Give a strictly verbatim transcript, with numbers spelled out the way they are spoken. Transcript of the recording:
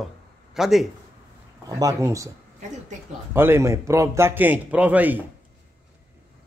Cadê? A bagunça. Cadê o teclado? Olha aí, mãe. Prova, tá quente. Prova aí.